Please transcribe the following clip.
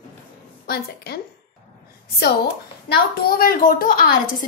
One second. So now 2 will go to RHS.